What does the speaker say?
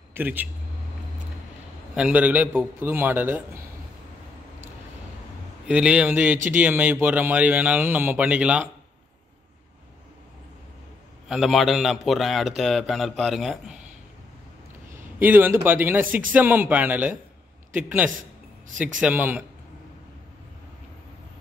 திருச்சி. நண்பர்களே, இப்போ புது மாடலு. இதுலேயே வந்து HDMI போடுற மாதிரி வேணாலும் நம்ம பண்ணிக்கலாம். அந்த மாடல் நான் போடுறேன், அடுத்த பேனல் பாருங்கள். இது வந்து பார்த்திங்கன்னா 6 mm panel, thickness 6 mm.